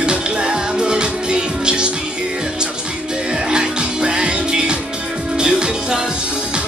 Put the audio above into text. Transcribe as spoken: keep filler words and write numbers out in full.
The glamour in me, kiss me here, touch me there, hanky panky. You can touch.